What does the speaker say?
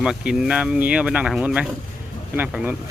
มากินน้ำเงี้ยวไปนั่งทางนู้นไหม ไปนั่งฝั่งนู้น